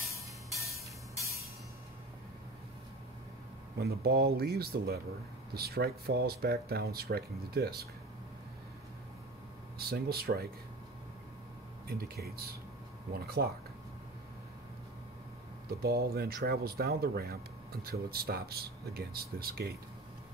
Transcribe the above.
When the ball leaves the lever, the strike falls back down, striking the disc. A single strike indicates 1 o'clock. The ball then travels down the ramp until it stops against this gate.